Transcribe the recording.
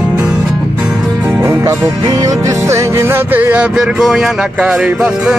Um caboclinho de sangue na veia, vergonha na cara e bastante.